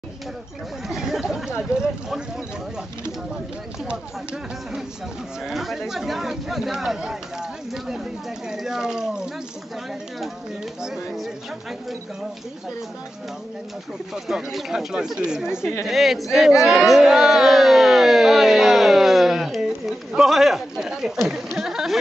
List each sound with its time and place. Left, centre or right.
0.8 s chatter: centre
3.8 s speech: centre
14.1 s speech: centre
21.5 s a sound: centre